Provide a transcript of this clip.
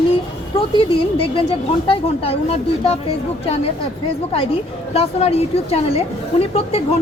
উনি প্রতিদিন দেখবেন যে ঘন্টায় ঘন্টায় ওনার দুইটা Facebook channel, Facebook ID plus ওনার ইউটিউব চ্যানেলে উনি প্রত্যেক ঘন্টা।